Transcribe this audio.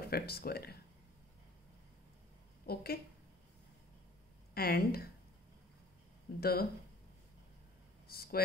Perfect square है। Okay, and the square.